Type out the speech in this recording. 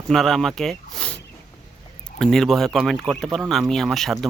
আপনারা আমাকে নির্ভয়ে কমেন্ট করতে পারেন, আমি আমার সাধ্য।